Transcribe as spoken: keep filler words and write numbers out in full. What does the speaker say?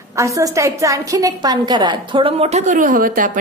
असंच टाईपचं आणखीन एक पान करा, थोडं मोठं करू हवं तर आपण.